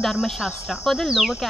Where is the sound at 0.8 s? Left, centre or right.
Centre.